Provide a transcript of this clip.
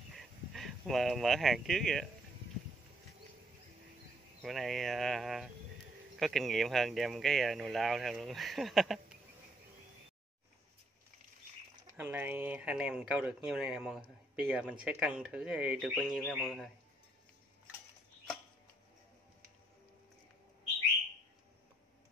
Mà mở hàng trước vậy. Bữa nay có kinh nghiệm hơn, đem cái nồi lao theo luôn. Hôm nay hai anh em mình câu được nhiêu này nè mọi người. Bây giờ mình sẽ cân thử được bao nhiêu nha mọi người.